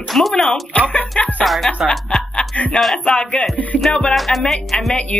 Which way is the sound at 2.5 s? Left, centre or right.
Left.